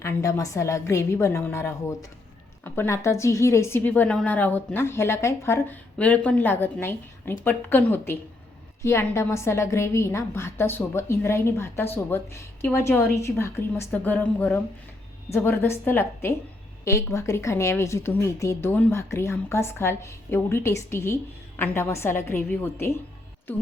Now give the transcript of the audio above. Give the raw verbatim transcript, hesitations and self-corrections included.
अंडा मसाला ग्रेव्ही बनवणार आहोत. आपण आता जी ही रेसिपी बनवणार आहोत ना, ह्याला काही फार वेळ पण लागत नाही आणि पटकन होते. ही अंडा मसाला ग्रेव्ही ना भातासोबत, इंद्रायणी भातासोबत किंवा ज्वारीची भाकरी मस्त गरम गरम जबरदस्त लागते. एक भाकरी खाण्याऐवजी तुम्ही इथे दोन भाकरी हमखास खाल, एवढी टेस्टी ही अंडा मसाला ग्रेव्ही होते.